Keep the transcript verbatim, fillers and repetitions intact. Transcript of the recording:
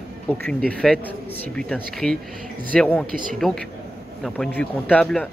Aucune défaite, six buts inscrits, zéro encaissé. Donc, d'un point de vue comptable,